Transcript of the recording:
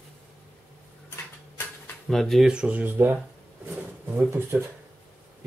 Надеюсь, что звезда выпустит.